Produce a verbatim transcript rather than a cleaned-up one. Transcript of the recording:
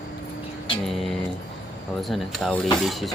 ને હવે છે ને તાવડી ડીશીસ.